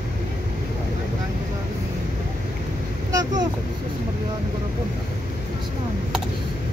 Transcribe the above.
Nako, sus Mariano Garapon. Saan?